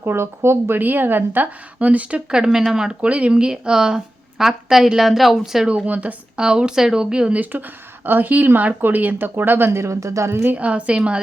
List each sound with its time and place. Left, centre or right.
0.0 s speech: right
0.8 s a woman's voice: right; by 2.9 s centre
3.0 s a woman's voice: right; by 5.6 s centre
5.6 s a woman's voice: right
6.3 s a woman's voice: centre
8.0 s a woman's voice: right
9.8 s a woman's voice: right
10.5 s a woman's voice: right